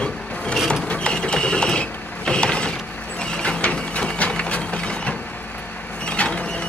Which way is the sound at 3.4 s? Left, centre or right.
Left.